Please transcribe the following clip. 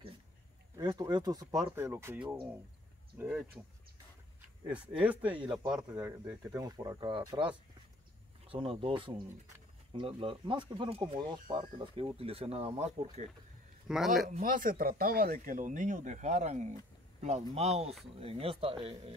Esto es parte de lo que yo he hecho. Es este y la parte de que tenemos por acá atrás. Son las dos, más que fueron como dos partes las que yo utilicé nada más, porque más se trataba de que los niños dejaran plasmados en esta,